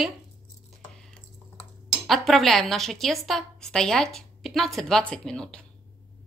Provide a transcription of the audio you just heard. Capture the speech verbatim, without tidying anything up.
Отправляем наше тесто стоять пятнадцать-двадцать минут.